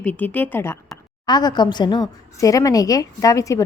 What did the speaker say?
ಬಿದ್ದಿದ್ದೇ ತಡ. ಆಗ ಕಂಸನು ಸೆರೆಮನೆಗೆ ಧಾವಿಸಿ.